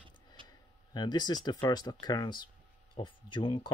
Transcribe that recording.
And this is the first occurrence of Jon.